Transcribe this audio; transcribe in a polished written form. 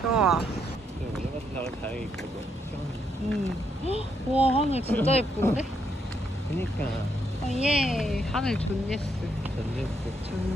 좋아. 오늘 같은 날은 다행히 그래도 시원해. 응. 와, 하늘 진짜 예쁜데? 그니까. 어, 예. 하늘 좋네스. 전예스.